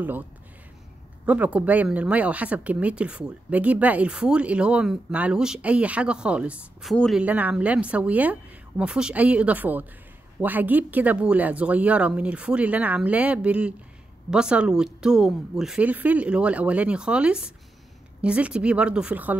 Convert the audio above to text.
ربع كوباية من المية أو حسب كمية الفول. بجيب بقى الفول اللي هو معلهوش اي حاجة خالص، فول اللي أنا عاملاه مسوياه وما فيهوش اي إضافات. وهجيب كده بوله صغيرة من الفول اللي أنا عاملاه بالبصل والثوم والفلفل اللي هو الأولاني خالص، نزلت بيه برضو في الخلاط.